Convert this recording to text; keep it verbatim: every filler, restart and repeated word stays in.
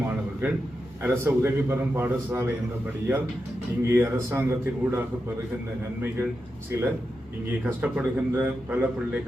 மாணவர்கள் அரச உதவி பெறும் பாடசாலை என்றபடியால் இங்கே அரசாங்கத்தின் ஊடாக பெறுகின்ற நன்மைகள் சில. இங்கே கஷ்டப்படுகின்ற பல பிள்ளைகள்.